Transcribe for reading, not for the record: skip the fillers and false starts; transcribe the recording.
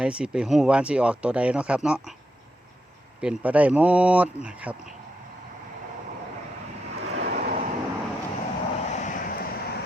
สิไปฮู้ว่าสิออกตัวใดเนาะครับเนาะ เป็นไปได้หมดนะครับ